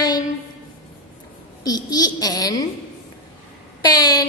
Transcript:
9, TEN 10.